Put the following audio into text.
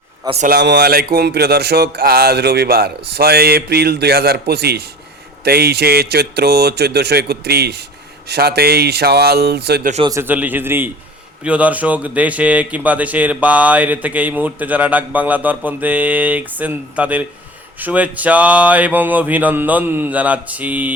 আসসালামু আলাইকুম প্রিয় দর্শক, আজ রবিবার 6 এপ্রিল 2025, 23শে চৈত্র 1431, 7ই শাওয়াল 1446 হিজরি। প্রিয় দর্শক, দেশে কিংবা দেশের বাইরে থেকে এই মুহূর্তে যারা ডাক বাংলা দর্পণ দেখছেন তাদের শুভেচ্ছা এবং অভিনন্দন জানাচ্ছি।